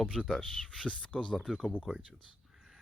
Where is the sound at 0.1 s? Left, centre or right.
Centre.